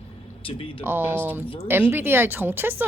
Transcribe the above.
To be the best version 엔비디아의 정체성.